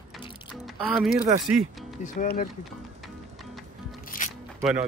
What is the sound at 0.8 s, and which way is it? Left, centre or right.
Speech, centre.